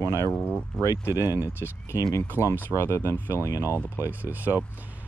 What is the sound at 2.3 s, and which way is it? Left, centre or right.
Speech, right.